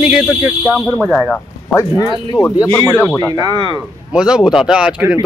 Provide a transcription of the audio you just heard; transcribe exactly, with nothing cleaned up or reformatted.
नहीं गए तो क्या, क्या फिर मजा आएगा भाई? भीड़ तो होती है पर मजा बहुत आता है, मजा बहुत आता है आज के दिन।